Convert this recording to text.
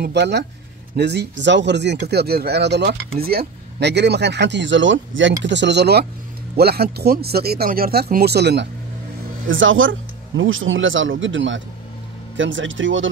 ምባልና ነዚ ዛውኸር እዚአን ክልተ ኣብዚአን ረኣና ዘለዋ፣ ነዚአን ናይ ገለ መኻይን ሓንቲ እዩ ዘለወን፣ እዚኣ ግን ክልተ ስለ ዘለዋ ወላ ሓንቲ ትኹን ሰቂጥና መጀመርታ ክንመልሶ ኣለና። እዚ ዛውኸር ንውሽጢ ክምለስ ኣለዎ ግድን ማለት እዩ። ከምዚ ሕጂ ትሪእዎ።